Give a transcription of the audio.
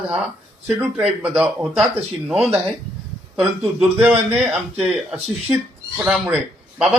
हा शेड्यूल ट्राईबमध्ये होता, तशी नोंद आहे. परंतु दुर्दैवाने आमचे अशिक्षितपणामुळे बाबा.